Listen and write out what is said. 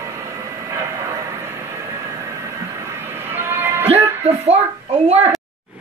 Get the fuck away!